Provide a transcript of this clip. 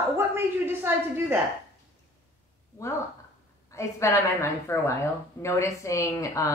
What made you decide to do that? Well, it's been on my mind for a while, noticing